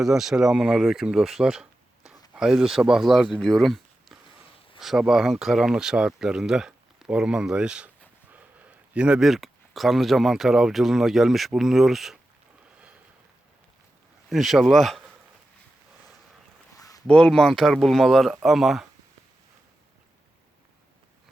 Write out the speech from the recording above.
Selamun aleyküm dostlar. Hayırlı sabahlar diliyorum. Sabahın karanlık saatlerinde ormandayız. Yine bir kanlıca mantar avcılığına gelmiş bulunuyoruz. İnşallah bol mantar bulmalar ama.